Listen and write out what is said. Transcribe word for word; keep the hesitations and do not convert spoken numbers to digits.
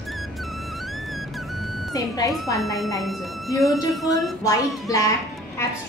Same price one nine nine zero. Beautiful white black.